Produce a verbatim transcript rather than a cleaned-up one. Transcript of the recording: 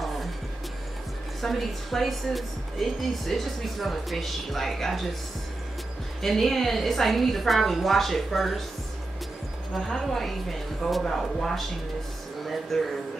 Um, some of these places, it, it just be smelling fishy. Like, I just, and then it's like you need to probably wash it first. But how do I even go about washing this leather?